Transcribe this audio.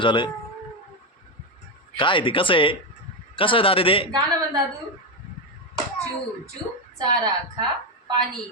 झालं काय ते? कसं आहे, कसं आहे दादा ते? गाणं म्हण दादू. चू चू चारा खा पाणी.